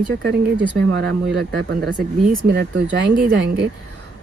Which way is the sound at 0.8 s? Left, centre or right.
Right.